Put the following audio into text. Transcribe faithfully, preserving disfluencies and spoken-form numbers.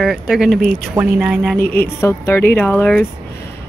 They're gonna be twenty-nine ninety-eight, so thirty dollars.